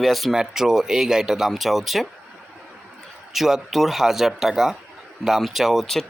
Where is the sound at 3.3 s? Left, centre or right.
Centre.